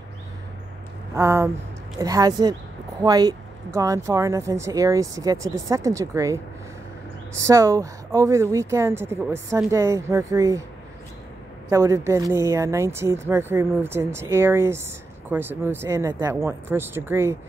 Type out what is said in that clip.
It hasn't quite gone far enough into Aries to get to the second degree. So over the weekend, I think it was Sunday, Mercury, that would have been the 19th, Mercury moved into Aries. Of course, it moves in at that first degree.